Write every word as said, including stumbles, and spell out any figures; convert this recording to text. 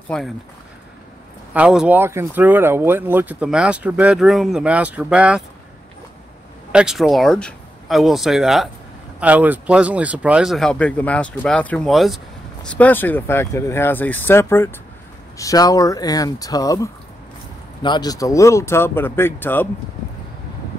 Plan. I was walking through it. I went and looked at the master bedroom, the master bath. Extra large, I will say that. I was pleasantly surprised at how big the master bathroom was, especially the fact that it has a separate shower and tub. Not just a little tub, but a big tub.